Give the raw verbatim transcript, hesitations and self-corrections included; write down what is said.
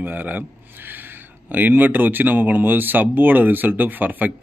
வேறு. இன்வெர்ட்டர் வச்சு நம்ம பண்ணும்போது சப்போட ரிசல்ட்டு பர்ஃபெக்ட்.